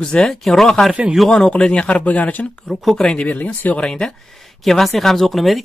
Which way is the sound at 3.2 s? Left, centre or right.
Left.